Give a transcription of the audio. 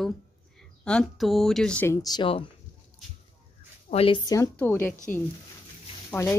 Antúrio, gente, ó. Olha esse antúrio aqui. Olha